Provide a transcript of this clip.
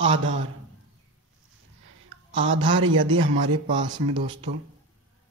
आधार यदि हमारे पास में दोस्तों।